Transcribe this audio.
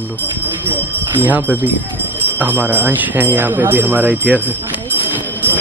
लोग। यहाँ पे भी हमारा अंश है, यहाँ पे भी हमारा इतिहास है।